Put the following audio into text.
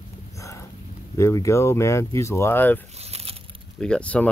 There we go, man. He's alive. We got some